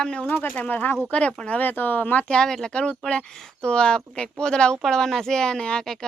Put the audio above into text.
અમને એવું ન કરતા, મારે હાહુ કરે, પણ હવે તો માથે આવે એટલે કરવું જ પડે. તો આ કંઈક પોદળા ઉપાડવાના છે અને આ કંઈક.